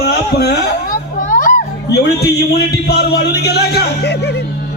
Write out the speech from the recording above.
बाप, हा? एवढी ती इम्युनिटी पावर वाढून गेलाय का?